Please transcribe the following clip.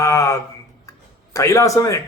కైలాసమే.